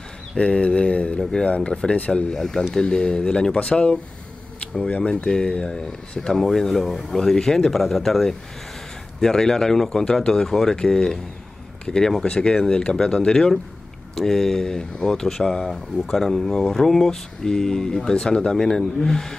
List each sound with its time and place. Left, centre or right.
0.4 s speech: left
2.3 s speech: centre